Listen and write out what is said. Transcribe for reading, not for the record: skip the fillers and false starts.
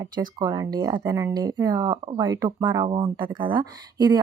చేసుకోవాలండి. అదేనండి వైట్ ఉప్మా రవ్వ ఉంటుంది కదా, ఇది.